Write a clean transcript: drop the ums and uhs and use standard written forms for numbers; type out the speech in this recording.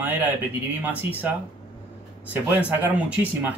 Madera de petiribí maciza. Se pueden sacar muchísimas